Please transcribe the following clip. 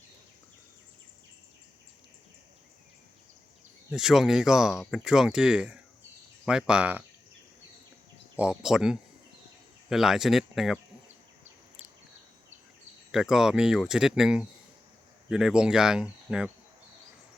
ในช่วงนี้ก็เป็นช่วงที่ ไม้ป่า ออกผล หลายๆชนิดนะครับ แต่ก็มีอยู่ชนิดหนึ่ง อยู่ในวงยางนะครับ